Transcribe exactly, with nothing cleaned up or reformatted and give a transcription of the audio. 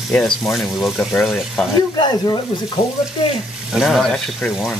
Yeah, this morning we woke up early at five. You guys were, was it cold up there? No, it was actually pretty warm.